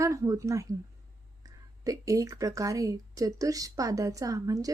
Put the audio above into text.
होत नाही. ते एक प्रकारे चतुष्पादाचा म्हणजे.